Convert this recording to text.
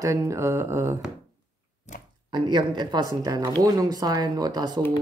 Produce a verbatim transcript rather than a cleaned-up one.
Äh, äh, an irgendetwas in deiner Wohnung sein oder so.